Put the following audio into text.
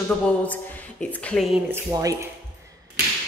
Of the walls, it's clean, it's white.